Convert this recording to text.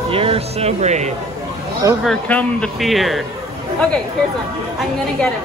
You're so brave. Overcome the fear. Okay, here's one. I'm going to get it.